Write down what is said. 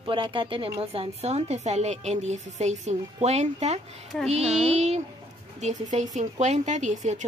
Por acá tenemos Danzón, te sale en 16.50 y 16.50, 18.